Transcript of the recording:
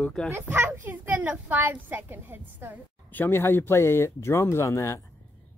This time she's getting a 5-second head start. Show me how you play drums on that.